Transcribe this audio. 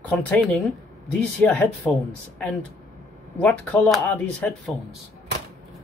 Containing these here headphones. And what color are these headphones?